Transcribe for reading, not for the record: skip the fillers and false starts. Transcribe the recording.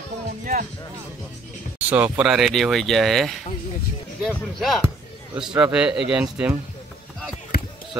सो पूरा रेडी हो गया है। उस तरफ है against team.